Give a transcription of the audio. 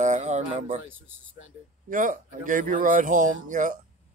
I remember. License suspended. Yeah, I gave you a ride home. Yeah.